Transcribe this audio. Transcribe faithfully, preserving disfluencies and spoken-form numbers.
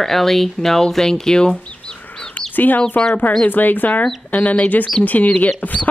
Ellie, no, thank you. See how far apart his legs are? And then they just continue to get